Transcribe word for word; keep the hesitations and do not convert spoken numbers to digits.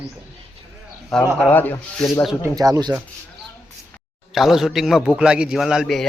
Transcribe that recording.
આરામ કરવા દો. પેલી બાજુ શૂટિંગ ચાલુ છે. ચાલો, શૂટિંગમાં ભૂખ લાગી. જીવનલાલ બે.